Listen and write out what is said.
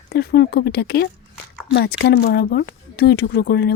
তার ফুলকপিটাকে মাঝখান বরাবর দুই টুকরো করে নেব।